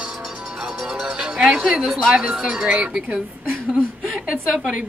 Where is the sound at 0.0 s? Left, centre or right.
Centre.